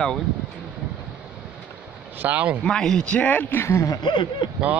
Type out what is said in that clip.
Đầu ấy. Xong. Mày chết. Ngon.